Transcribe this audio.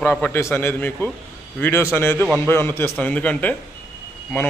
Properties అనేది మీకు videos అనేది 1 by 1 తీస్తాం. ఎందుకంటే మనం.